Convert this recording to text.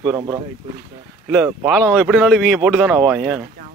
போயிடும் அப்புறம். இல்லை பாலம் எப்படினாலும் இவங்க போட்டு தானே ஆவாங்க.